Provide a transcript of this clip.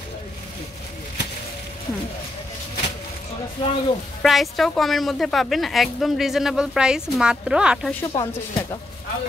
প্রাইসটাও কমের মধ্যে পাবেন, একদম রিজনেবল প্রাইস, মাত্র 2850 টাকা।